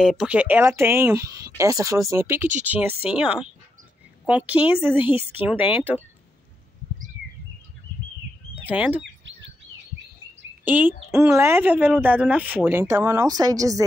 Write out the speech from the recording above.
Porque ela tem essa florzinha piquititinha assim, ó, com 15 risquinhos dentro. Tá vendo? E um leve aveludado na folha. Então, eu não sei dizer.